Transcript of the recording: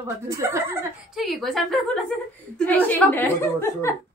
ঠিকই কইছে, আমি বলেছি। গত বছর।